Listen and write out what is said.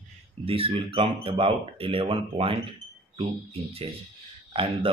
This will come about 11.2 inches, and the